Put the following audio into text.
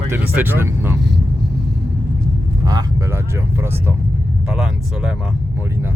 Optymistycznym, no. A, Bellagio, prosto. Palazzo, Lema, Molina.